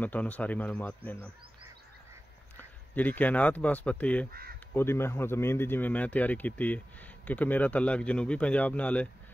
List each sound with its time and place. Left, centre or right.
0.0 s speech: centre
2.9 s speech: centre
4.3 s speech: right
4.7 s speech: centre